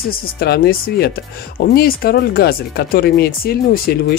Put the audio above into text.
Со стороны света. У меня есть король Газель, который имеет сильный усиливающий.